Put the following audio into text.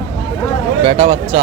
বেটা বাচ্চা।